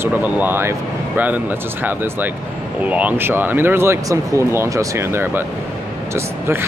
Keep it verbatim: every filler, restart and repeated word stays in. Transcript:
Sort of alive rather than let's just have this like long shot. I mean, there was like some cool long shots here and there, but just like.